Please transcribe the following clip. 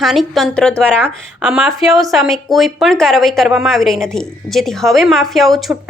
સ્થાનિક તંત્ર દ્વારા આ માફિયાઓ સામે કોઈ પણ કાર્યવાહી કરવામાં આવી રહી નથી, જેથી હવે માફિયાઓ છૂટો.